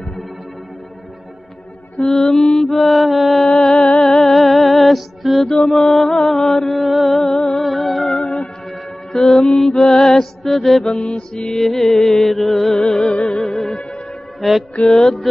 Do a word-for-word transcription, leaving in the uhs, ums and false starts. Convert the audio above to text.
Tempesta do mare, tempesta de pensiero, e che.